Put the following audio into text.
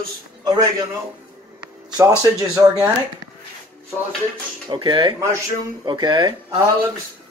Oregano. Sausage is organic? Sausage. Okay. Mushroom. Okay. Olives.